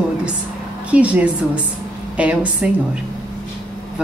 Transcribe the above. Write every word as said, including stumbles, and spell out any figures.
Todos que Jesus é o Senhor.